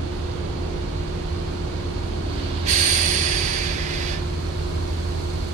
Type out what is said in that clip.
(no speech)